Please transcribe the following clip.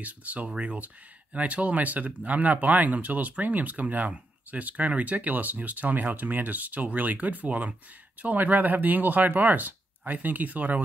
For the Silver Eagles. And I told him, I said, I'm not buying them till those premiums come down. So it's kind of ridiculous. And he was telling me how demand is still really good for them. I told him I'd rather have the Engelhard bars. I think he thought I was